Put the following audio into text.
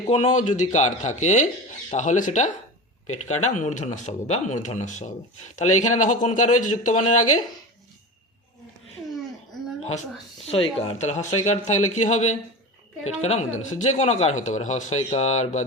কোনো যদি কার থাকে তাহলে সেটা পেটকাটা মূর্ধন্যস্ব হবে বা মূর্ধন্যস্ব হবে। তাহলে এখানে দেখো কোন কার রয়েছে যুক্তবর্ণের আগে? হস্যইকার। তাহলে হস্যইকার থাকলে কি হবে? পেটকাটা মূর্ধন্যস্ব। যে কোনো কার হতে পারে, হস্যইকার বা।